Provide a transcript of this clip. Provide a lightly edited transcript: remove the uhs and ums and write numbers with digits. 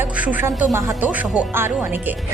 সুশান্ত মাহাতো সহ আরও অনেকে।